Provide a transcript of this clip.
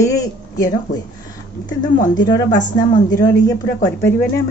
ଇଏର ହୁଏ। କିନ୍ତୁ ମନ୍ଦିରର ବାସ୍ନା, ମନ୍ଦିରର ଇଏ ପୁରା କରିପାରିବେନି ଆମେ।